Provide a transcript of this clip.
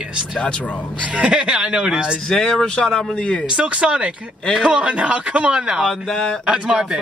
That's wrong. I noticed. Isaiah Rashad album of the year. Silk Sonic. And come on now, come on now. On that, that's my pick.